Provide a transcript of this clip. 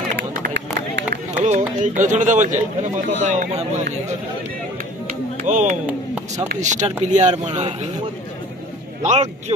সব star player মারা।